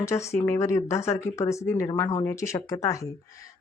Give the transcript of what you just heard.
सीमेवर युद्धासारखी परिस्थिती निर्माण होण्याची शक्यता आहे.